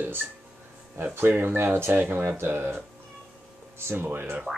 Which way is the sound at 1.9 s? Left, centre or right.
Right.